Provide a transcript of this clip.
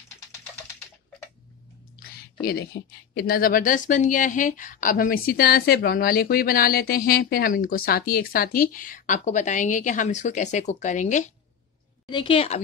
ये देखें कितना ज़बरदस्त बन गया है। अब हम इसी तरह से ब्राउन वाले को भी बना लेते हैं, फिर हम इनको साथ ही एक साथ ही आपको बताएंगे कि हम इसको कैसे कुक करेंगे। देखिए अब।